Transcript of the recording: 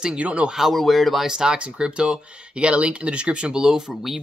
You don't know how or where to buy stocks and crypto, you got a link in the description below for Webull.